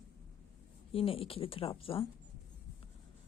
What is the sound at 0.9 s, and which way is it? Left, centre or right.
A woman's voice, centre.